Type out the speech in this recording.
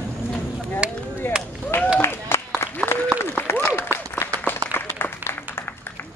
Hallelujah.